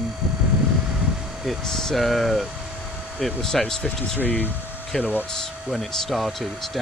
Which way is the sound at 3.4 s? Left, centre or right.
Centre.